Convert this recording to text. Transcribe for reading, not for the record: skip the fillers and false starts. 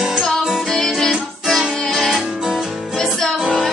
Call religion my friend. We're so.